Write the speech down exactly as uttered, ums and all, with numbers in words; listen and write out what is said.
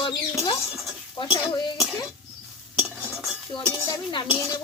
সোয়াবিনগুলো কষা হয়ে গেছে, সোয়াবিনটা আমি নামিয়ে নেব।